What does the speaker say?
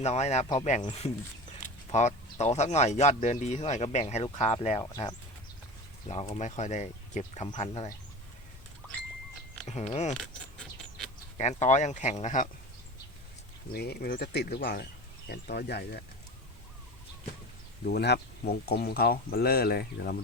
น้อยนะครับเพราะแบ่ง พอโตสักหน่อยยอดเดินดีสักหน่อยก็แบ่งให้ลูกค้าไปแล้วนะครับ เราก็ไม่ค่อยได้เก็บทำพันธุ์เท่าไหร่ อื้อหือ แกนตอยังแข็งนะครับ นี้ไม่รู้จะติดหรือเปล่าเนี่ยแกนตอใหญ่ด้วย ดูนะครับ วงกลมของเขาเบลเลอร์เลยเดี๋ยวเรามา